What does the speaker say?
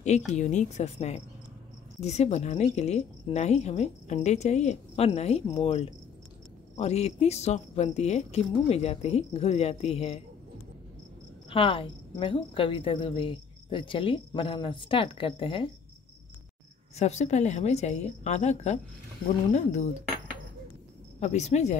एक यूनिक सा स्नैक जिसे बनाने के लिए ना ही हमें अंडे चाहिए और ना ही मोल्ड, और ये इतनी सॉफ्ट बनती है कि मुंह में जाते ही घुल जाती है। हाय, मैं हूँ कविता दुबे। तो चलिए बनाना स्टार्ट करते हैं। सबसे पहले हमें चाहिए आधा कप गुनगुना दूध। अब इसमें जाए।